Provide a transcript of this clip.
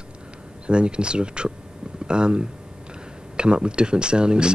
And then you can sort of come up with different sounding.